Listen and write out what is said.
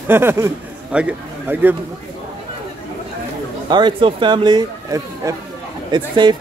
I give. All right, so family, if it's safe.